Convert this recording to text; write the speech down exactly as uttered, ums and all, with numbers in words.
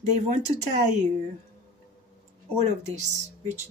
They want to tell you all of this, which